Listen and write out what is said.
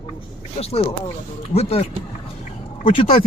Щасливо. Ви теж. Почитайте.